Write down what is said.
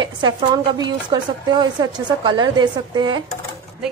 Saffron का भी use कर सकते हो, इसे अच्छा सा कलर दे सकते हैं।